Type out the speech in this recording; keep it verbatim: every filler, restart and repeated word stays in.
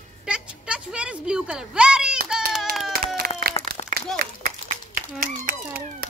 Touch, touch, where is blue color? Very good. Go.